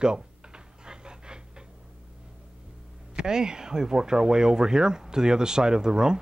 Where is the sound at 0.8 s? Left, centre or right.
Right.